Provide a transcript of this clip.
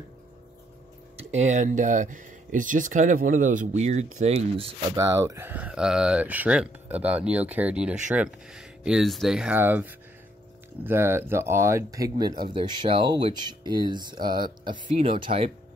And it's just kind of one of those weird things about shrimp, about Neocaridina shrimp, is they have the odd pigment of their shell, which is a phenotype.